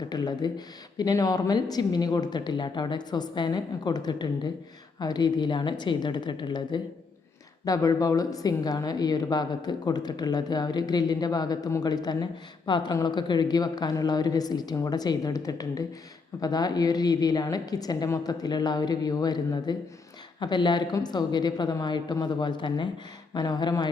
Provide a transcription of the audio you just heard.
കൊടുത്തിട്ടുള്ളത്. പിന്നെ നോർമൽ ചിമ്മിനി കൊടുത്തിട്ടില്ല കേട്ടോ, അവിടെ എക്സോസ് ഫാന് കൊടുത്തിട്ടുണ്ട്. ആ ഒരു രീതിയിലാണ് ചെയ്തെടുത്തിട്ടുള്ളത്. ഡബിൾ ബൗൾ സിങ്കാണ് ഈ ഒരു ഭാഗത്ത് കൊടുത്തിട്ടുള്ളത്. ആ ഒരു ഗ്രില്ലിന്റെ ഭാഗത്ത് മുകളിൽ തന്നെ പാത്രങ്ങളൊക്കെ കഴുകി വെക്കാനുള്ള ഒരു ഫെസിലിറ്റിയും കൂടെ ചെയ്തെടുത്തിട്ടുണ്ട്. അപ്പോൾ അതാ ഈ ഒരു രീതിയിലാണ് കിച്ചന്റെ മൊത്തത്തിലുള്ള ആ ഒരു വ്യൂ വരുന്നത്. അപ്പോൾ എല്ലാവർക്കും സൗകര്യപ്രദമായിട്ടും അതുപോലെ തന്നെ മനോഹരമായിട്ടും.